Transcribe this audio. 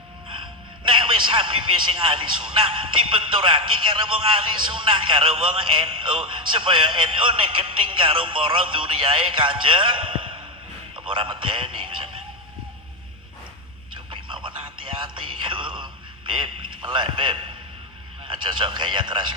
Nek wis Habib sing ahli sunnah dibenturake karo wong ahli sunnah, karo wong NU, supaya NU nek gething karo para dzurriyahe Kanjeng. Apa ora medeni sampean? Cobi mawon hati-hati. Bib, melek Bib. Aja sok gaya keras.